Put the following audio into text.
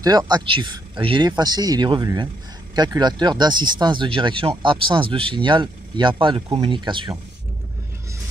Actif. Je l'ai effacé, il est revenu. Hein. Calculateur d'assistance de direction, absence de signal, il n'y a pas de communication.